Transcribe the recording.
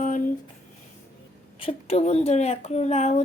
ছোট্ট বন্ধুরা, এখনো না।